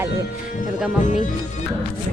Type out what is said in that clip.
आले. हे बघा मम्मी.